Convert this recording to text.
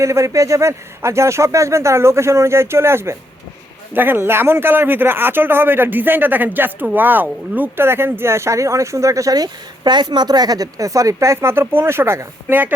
Delivery পেয়ে যাবেন। আর যারা শপে আসবেন তারা লোকেশন অনুযায়ী চলে আসবেন। দেখেন লেমন কালার ভিতরে আঁচলটা হবে এটা, ডিজাইনটা দেখেন জাস্ট ওয়াও, লুকটা দেখেন শাড়ির, অনেক সুন্দর একটা শাড়ি। প্রাইস মাত্র 1000, সরি প্রাইস মাত্র 1500 টাকা। মানে একটা।